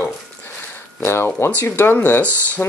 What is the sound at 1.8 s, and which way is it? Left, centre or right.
Speech, left.